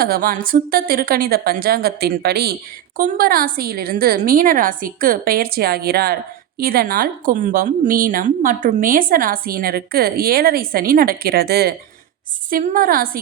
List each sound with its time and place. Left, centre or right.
0.0 s a woman's voice: right